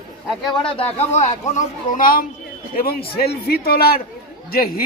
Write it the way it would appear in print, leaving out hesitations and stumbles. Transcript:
একেবারে দেখাবো এখনো প্রণাম এবং সেলফি তোলার যে।